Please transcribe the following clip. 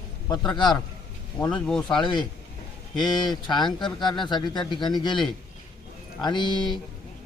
पत्रकार मनोज भाऊ साळवे हे छायांकन करण्यासाठी त्या ठिकाणी गेले आणि.